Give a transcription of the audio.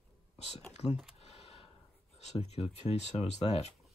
Sadly. Circular Quay, so is that.